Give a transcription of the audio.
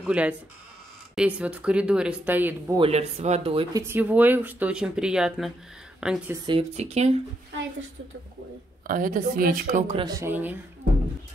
Гулять. Здесь вот в коридоре стоит бойлер с водой питьевой, что очень приятно. Антисептики. А это что такое? А это свечка, украшение.